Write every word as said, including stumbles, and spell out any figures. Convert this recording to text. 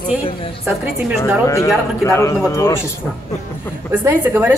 С открытием международной ярмарки народного творчества. Вы знаете, говорят,